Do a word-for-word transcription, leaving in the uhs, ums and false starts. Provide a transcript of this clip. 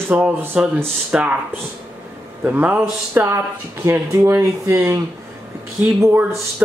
All of a sudden stops. The mouse stops, you can't do anything. The keyboard stops.